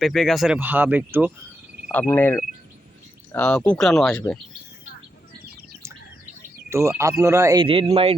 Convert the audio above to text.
পেঁপে গাছের ভাব একটু আপনার কুকড়ানো আসবে। তো আপনারা এই রেড মাইট।